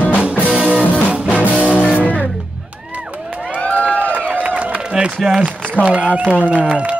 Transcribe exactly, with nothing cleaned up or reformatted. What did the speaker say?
Thanks, guys. It's called Eye for an Eye.